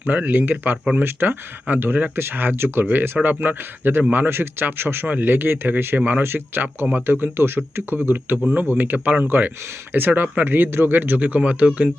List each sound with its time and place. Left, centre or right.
0.0 s speech: right
0.9 s speech: right
2.8 s speech: right
5.0 s speech: right